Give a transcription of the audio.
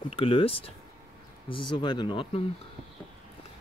Gut gelöst. Das ist soweit in Ordnung.